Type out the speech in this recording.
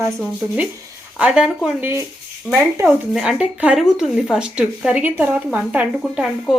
అవకాశం ఉంటుంది. అది అనుకోండి మెల్ట్ అవుతుంది, అంటే కరుగుతుంది ఫస్ట్. కరిగిన తర్వాత మంట అంటుకుంటే.